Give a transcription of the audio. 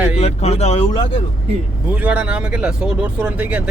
ખણતા હોય એવું લાગે. ભુજ વાળા નામે કેટલા 100-150 રન થઈ ગયા ને.